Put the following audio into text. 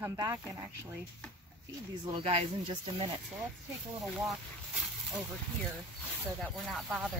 Come back and actually feed these little guys in just a minute. So let's take a little walk over here so that we're not bothered.